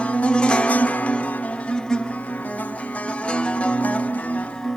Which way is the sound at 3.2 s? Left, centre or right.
Left.